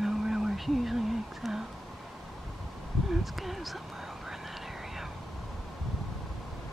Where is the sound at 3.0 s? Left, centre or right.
Centre.